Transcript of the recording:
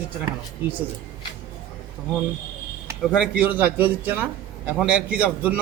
দিচ্ছে না কেন, কি হচ্ছে যে? তখন ওখানে কি ওরা যাইতেও দিচ্ছে না। এখন এর কি যাওয়ার জন্য।